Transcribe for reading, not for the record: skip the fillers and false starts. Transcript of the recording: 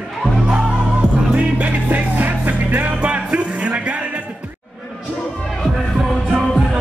I lean back and take shots, took it down by 2, and I got it at the 3.